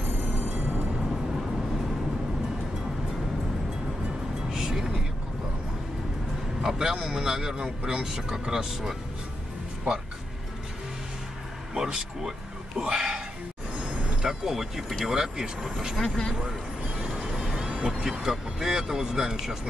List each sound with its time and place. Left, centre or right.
0.6 s music: right
4.5 s music: centre
6.6 s a man's voice: centre
11.7 s speech: centre
13.7 s a sound: right
14.2 s a man's voice: centre
16.0 s speech: centre
17.4 s vehicle: centre
17.6 s vehicle: right
18.2 s a man's voice: centre